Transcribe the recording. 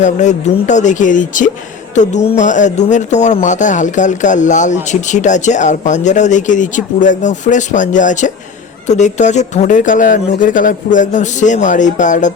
আপনাদের দুমটাও দেখিয়ে দিচ্ছি। তো দুমের তোমার মাথায় হালকা হালকা লাল ছিটছিট আছে, আর পাঞ্জাটাও দেখিয়ে দিচ্ছি, পুরো একদম ফ্রেশ পাঞ্জা আছে। তো দেখতে পাচ্ছ ঠোঁটের কালার আর নোকের কালার পুরো একদম সেম। আর এই পায়রাটা।